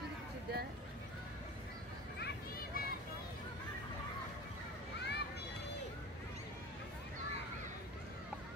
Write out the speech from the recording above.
Sudah.